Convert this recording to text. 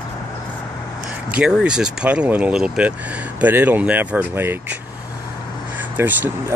Gary's is puddling a little bit, but it'll never leak. There's